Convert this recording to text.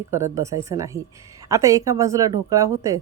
करत बसायचं नाही. आता एका बाजूला ढोकळा होते.